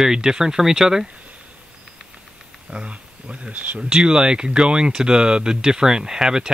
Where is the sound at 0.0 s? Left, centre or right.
Centre.